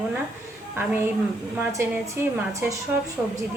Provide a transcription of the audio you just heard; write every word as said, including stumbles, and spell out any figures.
না। আমি এই মাছ এনেছি, মাছের সব সবজি।